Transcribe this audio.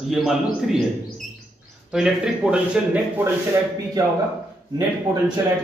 ये मान लो 3 है। तो electric potential, net potential at P क्या होगा? Net potential at